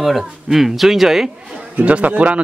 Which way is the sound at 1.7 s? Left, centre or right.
Right.